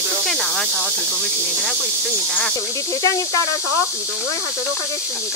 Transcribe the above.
숲에 나와서 돌봄을 진행을 하고 있습니다. 우리 대장님 따라서 이동을 하도록 하겠습니다.